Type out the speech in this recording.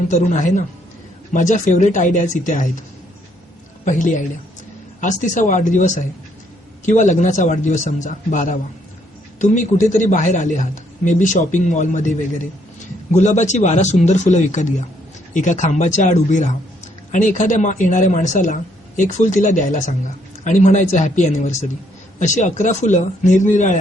तरुण आहे ना? माझ्या फेवरेट आयडियाज इथे आहेत. पहिली आयडिया, आज तिचा वाढदिवस आहे किंवा लग्नाचा वाढदिवस समजा, 12वा. तुम्ही कुठेतरी बाहेर आले आहात, may be shopping मॉलमध्ये वगैरे. गुलाबाची 12 सुंदर फुलं विकत घ्या. एका खांबाच्या आड उभे राहा आणि एखाद्या येणाऱ्या माणसाला एक फुल तिला द्यायला सांगा आणि म्हणायचं हॅपी अॅनिव्हर्सरी. अशी 11 फुलं निरनिराळ्या.